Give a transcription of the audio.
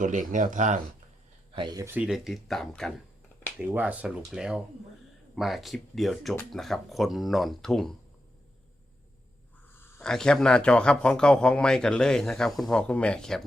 ตัวเลขแนวทาง ให้ FC ได้ติดตามกัน ถือว่าสรุปแล้ว มาคลิปเดียวจบนะครับ คนนอนทุ่ง แคปหน้าจอครับของเก่าของใหม่กันเลยนะครับ คุณพ่อคุณแม่แคป